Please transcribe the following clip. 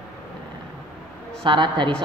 Syarat dari